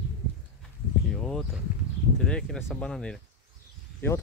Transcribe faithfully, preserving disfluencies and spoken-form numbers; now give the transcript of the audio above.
Aqui outra. Tirei aqui nessa bananeira. E outra.